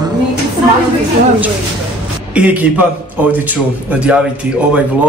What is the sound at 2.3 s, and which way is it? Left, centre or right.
Speech, centre.